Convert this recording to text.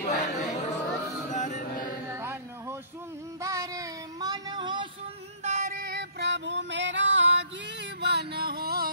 तन हो सुंदर, मन हो सुंदर, प्रभु मेरा जीवन हो।